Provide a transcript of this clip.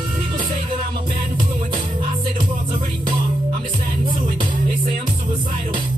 People say that I'm a bad influence. I say the world's already fucked. I'm just adding to it. They say I'm suicidal.